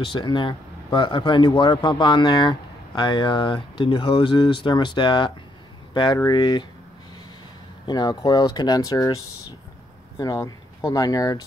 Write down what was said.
Just sitting there. But I put a new water pump on there. I did new hoses, thermostat, battery, you know, coils, condensers, you know, whole 9 yards.